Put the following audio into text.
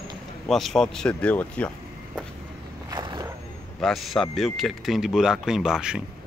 O asfalto cedeu aqui, ó. Vai saber o que é que tem de buraco aí embaixo, hein?